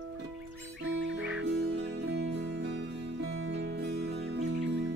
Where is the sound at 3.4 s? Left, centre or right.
Right.